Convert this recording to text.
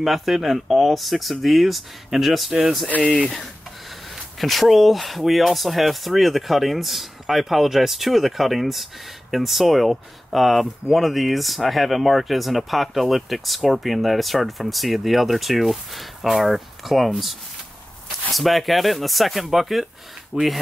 Method and all 6 of these, and just as a control, we also have 3 of the cuttings. I apologize, 2 of the cuttings in soil. One of these I have it marked as an Apocalyptic Scorpion that I started from seed. The other 2 are clones. So back at it, in the second bucket, we